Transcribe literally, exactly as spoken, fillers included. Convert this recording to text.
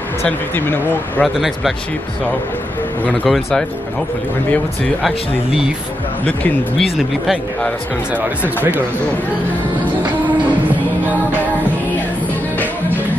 ten fifteen minute walk. We're at the next Black Sheep, so we're gonna go inside and hopefully we're gonna be able to actually leave looking reasonably peng. Alright, let's go inside. Oh, this looks bigger as well.